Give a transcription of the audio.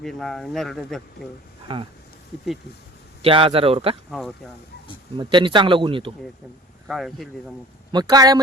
बिना नरड धरतं. ती पिती. त्या आजारावर का? हो, त्या. मग त्यांनी चांगला गुण येतो. हे काळ्या शिर्डीचा मोठा. मग काळ्या.